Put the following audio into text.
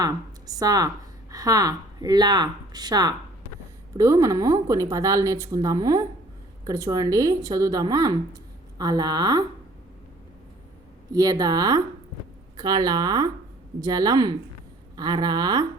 స, హ, ళ, క్ష. ఇప్పుడు మనము కొన్ని పదాలు నేర్చుకుందాము. ఇక్కడ చూడండి, చదువుదామా? అలా, యద, కళ, జలం, అర.